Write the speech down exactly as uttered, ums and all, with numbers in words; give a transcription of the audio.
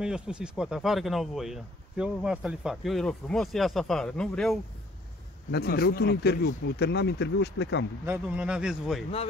Eu spus să-i scot afară că n-au voie. Da. Eu asta le fac. Eu îi rog frumos să iasă afară. Nu vreau. Ne-ați întrerupt un interviu, terminam interviul și plecam. Da, domnul, n-aveți voie.